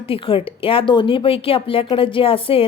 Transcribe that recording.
तिखट या दोन्हीपैकी आपल्याकडे जे असेल.